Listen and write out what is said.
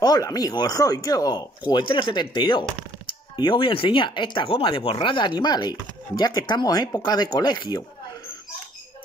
Hola amigos, soy yo, Juguetero 72, y os voy a enseñar esta goma de borrar de animales, ya que estamos en época de colegio.